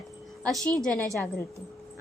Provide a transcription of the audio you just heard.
अशी जनजागृती.